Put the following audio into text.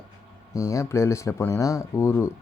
நீங்கள் ப்ளேலிஸ்ட்டில் போனீங்கன்னா ஊர்.